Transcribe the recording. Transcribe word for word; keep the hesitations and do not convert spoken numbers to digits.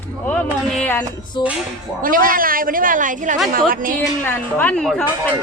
โอ้มองนี่อันสูง วันนี้วันอะไรวันนี้วันอะไรที่เราจะ วันตรุษ มาวัดนี้ จีนอันวันเขาเป็น